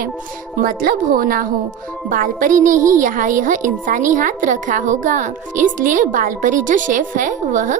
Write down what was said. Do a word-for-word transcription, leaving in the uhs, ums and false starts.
मतलब हो ना हो, बालपरी ने ही यहाँ यह इंसानी हाथ रखा होगा, इसलिए बालपरी जो शेफ है वह।